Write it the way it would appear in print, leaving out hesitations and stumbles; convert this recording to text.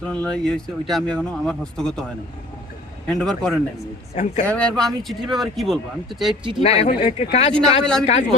মন্ত্রণালয় ইয়ে হয়েছে, ওইটা আমি এখনো আমার হস্তগত হয় না, হ্যান্ড ওভার করেন নাই। এরপর আমি চিঠির ব্যাপারে কি বলবো? আমি তো চিঠি পাই না, এখন নাই। চিঠি না কাজ কাজ কাজ। পেলে আমি কি বলবো?